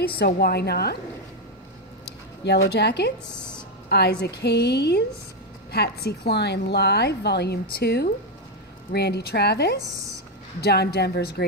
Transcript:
So why not? Yellow Jackets, Isaac Hayes, Patsy Cline Live, Volume 2, Randy Travis, John Denver's Great.